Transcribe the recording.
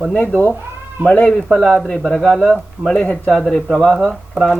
ಒಂದನೇದು, ಮಳೆ ವಿಫಲ ಆದರೆ ಬರಗಾಲ, ಮಳೆ ಹೆಚ್ಚಾದರೆ ಪ್ರವಾಹ.